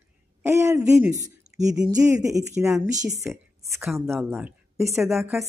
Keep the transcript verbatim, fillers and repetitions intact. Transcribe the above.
Eğer Venüs yedinci evde etkilenmiş ise skandallar ve sadakat.